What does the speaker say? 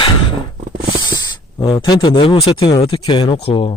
텐트 내부 세팅을 어떻게 해놓고.